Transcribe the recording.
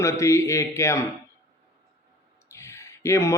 નથી, એ કેમ? એ?